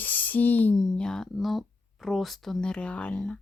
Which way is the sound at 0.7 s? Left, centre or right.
Centre.